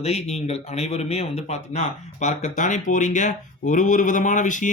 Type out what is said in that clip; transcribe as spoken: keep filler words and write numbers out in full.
நீங்கள் அனைவருமே வந்து பார்த்தீங்கன்னா பார்க்கத்தானே போறீங்க. ஒரு ஒரு விதமான விஷயம்.